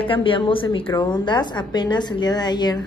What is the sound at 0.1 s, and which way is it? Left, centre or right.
A woman's voice, centre.